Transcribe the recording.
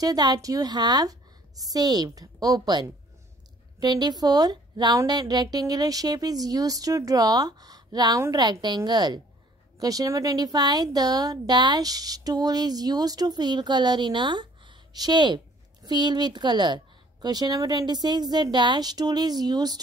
That you have saved. Open. 24. Round and rectangular shape is used to draw round rectangle. Question number 25. The dash tool is used to fill color in a shape. Fill with color. Question number 26. The dash tool is used